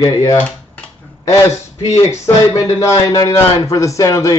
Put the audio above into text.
Get ya. SP Excitement to 9.99 for the San Jose